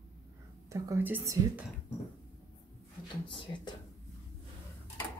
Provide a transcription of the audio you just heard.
Так, а где свет? Вот он, свет.